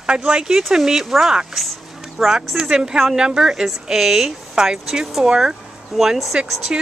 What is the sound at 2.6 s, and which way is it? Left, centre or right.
Speech, centre.